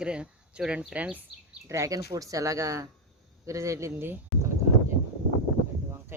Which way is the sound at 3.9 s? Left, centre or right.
Right.